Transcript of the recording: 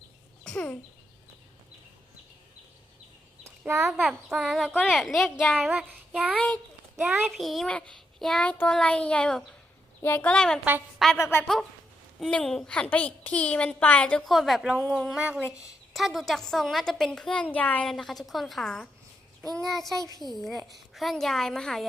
แล้วแบบตอนนั้นเราก็เลยเรียกยายว่า ยายยายผีมา ยายตัวอะไรยายบอก ยายก็ไล่มันไปไปไปไปปุ๊บหนึ่งหันไปอีกทีมันไปแล้วทุกคนแบบเรางงมากเลย ถ้าดูจากทรงน่าจะเป็นเพื่อนยายแล้วนะคะ ทุกคนค่ะ ไม่น่าใช่ผีเลย เพื่อนยายมาหายาย